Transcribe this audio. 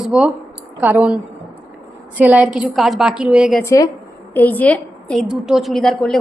বসবো, কারণ সেলাইয়ের কিছু কাজ বাকি রয়ে গেছে। এই যে এই দুটো চুড়িদার করলে।